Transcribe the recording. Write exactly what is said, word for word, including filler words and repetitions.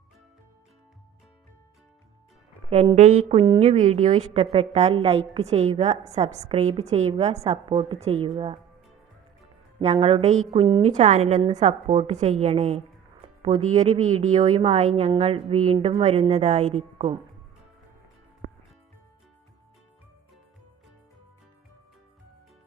എന്റെ ഈ കുഞ്ഞു വീഡിയോ ഇഷ്ടപ്പെട്ടാൽ ലൈക്ക് ചെയ്യുക, സബ്സ്ക്രൈബ് ചെയ്യുക, സപ്പോർട്ട് ചെയ്യുക. ഞങ്ങളുടെ ഈ കുഞ്ഞു ചാനലൊന്ന് സപ്പോർട്ട് ചെയ്യണേ. പുതിയൊരു വീഡിയോയുമായി ഞങ്ങൾ വീണ്ടും വരുന്നതായിരിക്കും.